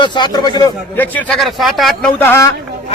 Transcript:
7 रुपये किलो. एक शीर्षाकर 7, 8, 9, 10.